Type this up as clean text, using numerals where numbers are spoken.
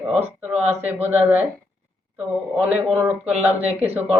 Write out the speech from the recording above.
অস্ত্র আছে বোঝা যায়। তো অনেক অনুরোধ করলাম যে কিছু।